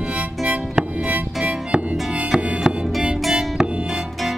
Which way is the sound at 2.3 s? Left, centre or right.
Centre.